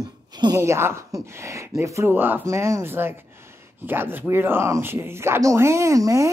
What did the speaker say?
Yeah. And they flew off, man. It was like, he got this weird arm. He's got no hand, man.